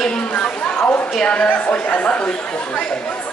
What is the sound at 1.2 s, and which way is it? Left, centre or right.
Speech, left.